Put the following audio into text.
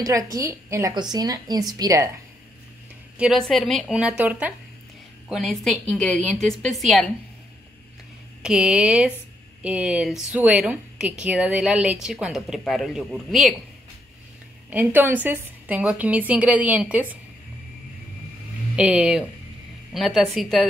Entro aquí en la cocina inspirada. Quiero hacerme una torta con este ingrediente especial que es el suero que queda de la leche cuando preparo el yogur griego. Entonces tengo aquí mis ingredientes, una tacita.